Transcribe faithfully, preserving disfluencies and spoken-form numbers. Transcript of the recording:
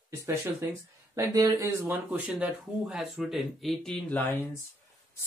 Special things. Like there is one question that who has written eighteen lines.